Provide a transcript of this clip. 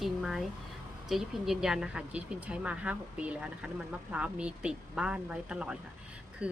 จริงไหมเจยุพินยืนยันนะคะเจยุพินใช้มา 5-6 ปีแล้วนะคะน้ำมันมะพร้าวมีติดบ้านไว้ตลอดค่ะคือ